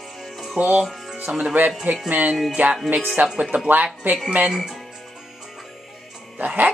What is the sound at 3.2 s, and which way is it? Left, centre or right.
Speech, right.